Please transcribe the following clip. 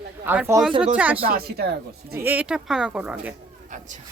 আর ফলসের গজ থাকবে 80 টাকা গজ। এটা ফাঁকা করো আগে। আচ্ছা।